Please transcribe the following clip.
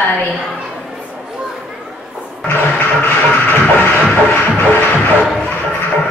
Saaray.